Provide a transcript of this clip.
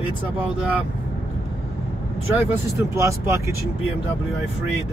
It's about the Drive Assistant Plus package in BMW i3.